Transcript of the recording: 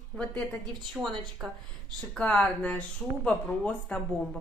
Вот эта девчоночка, шикарная шуба, просто бомба.